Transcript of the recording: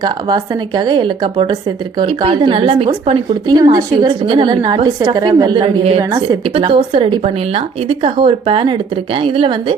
வாசனைக்காக ஏலக்காய் பவுடர் சேர்த்துருக்கேன். ஒரு இப்போ இதை நல்லா மிக்ஸ் பண்ணி கொடுத்து நீங்கள் வந்து சுகருக்கு நல்லா நாட்டு சக்கரை, வெல்லம் எது வேணா சேர்த்துக்கலாம். இப்போ தோசை ரெடி பண்ணிடலாம். இதுக்காக ஒரு பேன் எடுத்திருக்கேன். இதில் வந்து